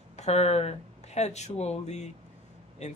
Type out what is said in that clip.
Perpetually.